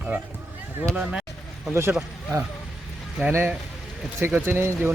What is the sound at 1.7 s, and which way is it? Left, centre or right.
Speech, right.